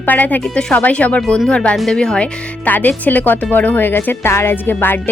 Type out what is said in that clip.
পাড়ায় থাকি তো সবাই সবার বন্ধু আর বান্ধবী হয়। তাদের ছেলে কত বড় হয়ে গেছে, তার আজকে বার্থডে।